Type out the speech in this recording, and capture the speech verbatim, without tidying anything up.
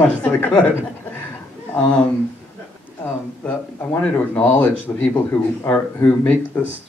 Much as I could. Um, um, but I wanted to acknowledge the people who are who make this.